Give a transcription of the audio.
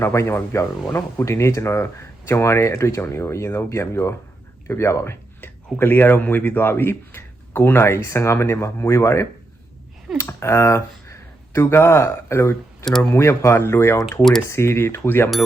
နောက်ပိုင်းညမှာပြပြမယ်ပေါ့နော်အခုဒီနေ့ကျွန်တော်ကြုံရတဲ့အတွေ့အကြုံတွေကိုအရင်ဆုံးပြန်ပြီးတော့ပြောပြပါမယ်ခုကလေးကတော့မွေးပြီးသွားပြီ9:15မိနစ်မှာမွေးပါတယ်အာသူကအဲ့လိုကျွန်တော်မွေးရဖာလွယ်အောင်ထိုးတဲ့ဆေးတွေထိုးစရာမလို။